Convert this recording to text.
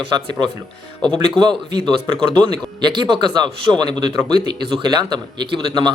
В шапці профілю. Опублікував відео з прикордонником, який показав, що вони будуть робити із ухилянтами, які будуть намагатися.